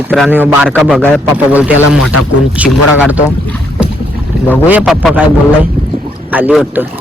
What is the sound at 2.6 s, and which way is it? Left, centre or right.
Speech, centre.